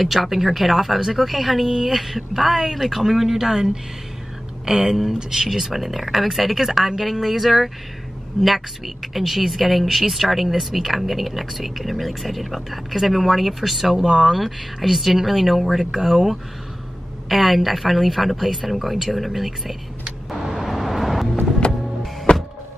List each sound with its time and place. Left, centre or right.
0.0 s speech: centre
13.9 s speech: right
14.3 s speech: centre
17.3 s speech: centre
20.4 s vehicle: centre
21.6 s music: left
22.3 s power windows: left